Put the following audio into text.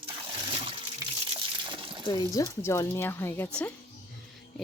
তো এই যে জল নেওয়া হয়ে গেছে।